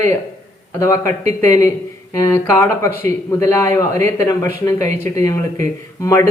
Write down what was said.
അഥവാ കട്ടിത്തേന്, കാടപ്പക്ഷി മുതലായവ ഒരേ തരം ഭക്ഷണം കഴിച്ചിട്ട് ഞങ്ങൾക്ക്.